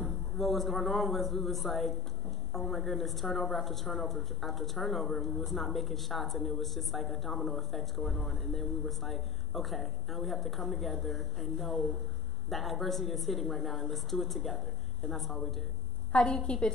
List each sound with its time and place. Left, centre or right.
0.0 s speech: centre
16.1 s a woman's voice: left